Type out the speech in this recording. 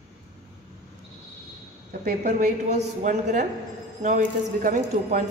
The paper weight was 1 gram, now it is becoming 2.